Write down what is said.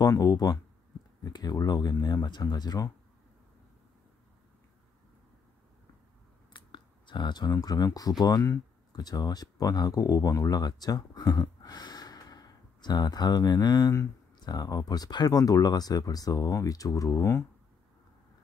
5번 이렇게 올라오겠네요. 마찬가지로. 자, 저는 그러면 9번, 그죠? 10번하고 5번 올라갔죠? 자, 다음에는, 자, 벌써 8번도 올라갔어요. 벌써 위쪽으로.